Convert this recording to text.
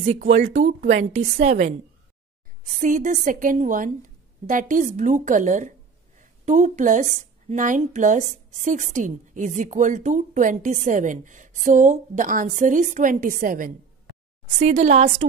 Is equal to 27. See the second one, that is blue color. 2 plus 9 plus 16 is equal to 27. So the answer is 27. See the last